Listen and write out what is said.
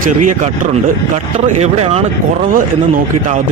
ചെറിയ ഗട്ടറുണ്ട്. ഗട്ടർ എവിടെയാണ് കുറവ് എന്ന് നോക്കിയിട്ട്.